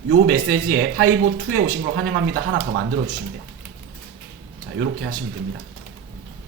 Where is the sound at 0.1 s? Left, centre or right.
Right.